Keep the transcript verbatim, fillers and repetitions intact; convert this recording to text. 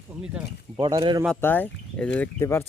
বর্ডারের মাথায় এই যে দেখতে পাচ্ছেন।